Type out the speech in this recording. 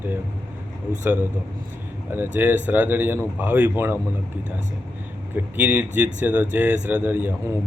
અવસર હતો. અને જયેશ રાદડિયાનું ભાવિ પણ આમાં નક્કી થશે કે કિરીટ જીતશે તો જયેશ રાદડિયા હું.